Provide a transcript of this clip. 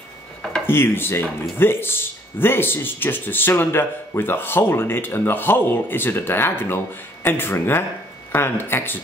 Using this. This is just a cylinder with a hole in it, and the hole is at a diagonal, entering there and exiting.